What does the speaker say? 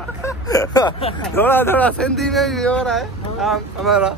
थोड़ा थोड़ा सिंधी में भी हो रहा है काम हमारा।